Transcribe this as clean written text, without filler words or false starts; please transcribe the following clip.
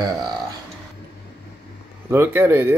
Look at it.